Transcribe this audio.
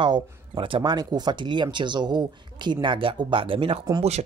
Wanatamani kuufuatilia mchezo huu kinaga ubaga. Mimi nakukumbusha.